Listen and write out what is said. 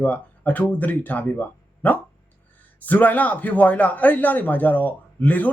အထူးသတိထားပေးပါနော်။ဇူလိုင်လဖေဖော်ဝါရီလအဲ့ဒီလတွေမှာကျတော့လေထိုး